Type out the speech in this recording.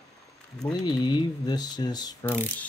I believe this is from